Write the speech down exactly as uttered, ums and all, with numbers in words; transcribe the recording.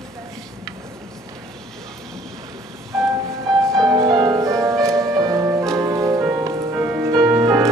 (no speech)